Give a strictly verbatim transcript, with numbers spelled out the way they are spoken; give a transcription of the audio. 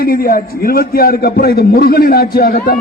நீதி ஆட்சி. இருபத்தி ஆறுக்கு அப்புறம் இது முருகனின் ஆட்சியாகத்தான்.